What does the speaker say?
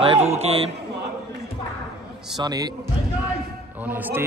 Level game. Sonny on his day.